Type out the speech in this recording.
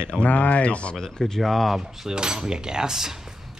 Nice. Don't fuck with it. Good job. Just leave it alone. We got gas.